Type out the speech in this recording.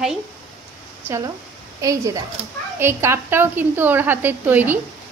চলো, এই যে দেখো, এই কাপটাও কিন্তু ওর হাতের তৈরি।